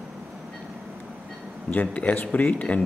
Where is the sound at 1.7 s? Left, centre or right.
Left.